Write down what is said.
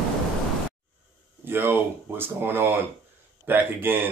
Yo, what's going on? Back again.